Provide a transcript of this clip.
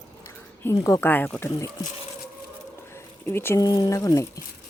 ఇంకో కాయ ఒకటి ఉంది. ఇవి చిన్నగా ఉన్నాయి.